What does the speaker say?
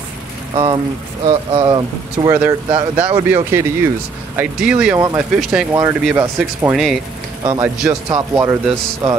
To where that would be okay to use. Ideally, I want my fish tank water to be about 6.8. I just top watered this.